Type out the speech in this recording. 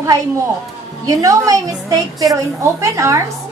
Buhay mo. You know my mistake, pero in open arms,